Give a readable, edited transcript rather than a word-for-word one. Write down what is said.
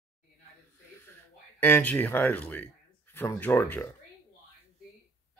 Angie Heisley from Georgia.